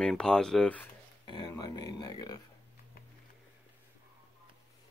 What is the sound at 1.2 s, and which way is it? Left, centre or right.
Speech, centre.